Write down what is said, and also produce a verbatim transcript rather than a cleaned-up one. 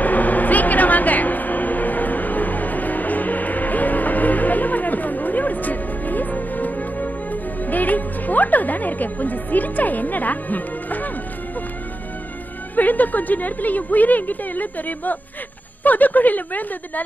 சீக்கிரம் வாங்க. ஒரே ஒரு ஸ்டில் ப்ளீஸ். டேய் போட்டோ தானே இருக்கு, கொஞ்சம் சிரிச்சா என்னடா? விழுந்த கொஞ்ச நேரத்துல என் உயிர் என்கிட்ட இல்ல தெரியுமா? பொதுக்குழியில விழுந்ததுனால.